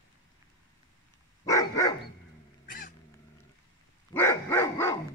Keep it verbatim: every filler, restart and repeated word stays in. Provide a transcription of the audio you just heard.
(no speech)